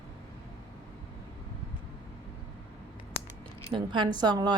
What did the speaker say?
1,200